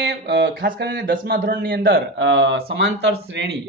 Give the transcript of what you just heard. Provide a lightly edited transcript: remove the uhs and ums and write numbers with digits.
ખાસ કરીને દસમા ધોરણની અંદર સમાંતર શ્રેણી.